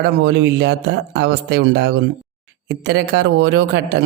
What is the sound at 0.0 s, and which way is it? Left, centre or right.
Speech, right.